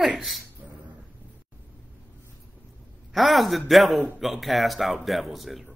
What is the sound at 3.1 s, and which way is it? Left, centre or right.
Speech, centre.